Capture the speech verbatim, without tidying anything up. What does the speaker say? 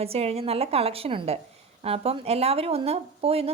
വെച്ച് കഴിഞ്ഞാൽ നല്ല കളക്ഷനുണ്ട്. അപ്പം എല്ലാവരും ഒന്ന് പോയി ഒന്ന്.